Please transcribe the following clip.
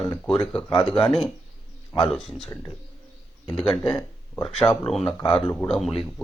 కోరిక కాదు, కానీ ఆలోచించండి. ఎందుకంటే వర్క్షాప్లో ఉన్న కార్లు కూడా మునిగిపోయి.